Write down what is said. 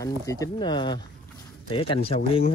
Anh chị Chính tỉa cành sầu riêng.